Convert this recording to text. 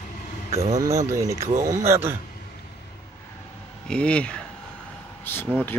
Колоннаду или клоунаду. И смотрим.